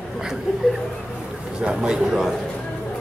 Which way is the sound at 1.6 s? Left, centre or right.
Centre.